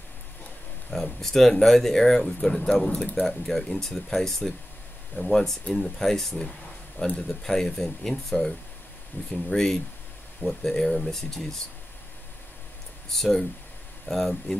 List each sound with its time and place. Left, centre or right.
0.8 s speech: centre
2.9 s speech: left
3.3 s speech: centre
13.1 s speech: centre